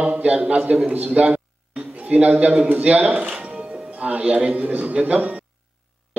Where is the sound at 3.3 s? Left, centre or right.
Right.